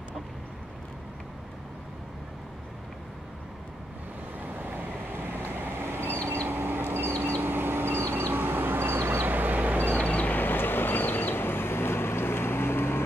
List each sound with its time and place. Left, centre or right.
4.6 s boat: right
6.2 s vehicle: right
9.3 s vehicle: right
9.9 s vehicle: left